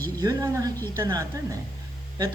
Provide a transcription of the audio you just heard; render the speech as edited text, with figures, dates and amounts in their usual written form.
Yun ang nakikita natin eh.